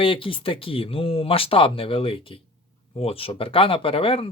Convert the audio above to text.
Якісь такі, ну, масштаб невеликий. От що, Беркана перевернута.